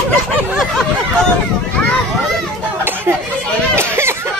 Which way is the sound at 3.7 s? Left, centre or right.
Right.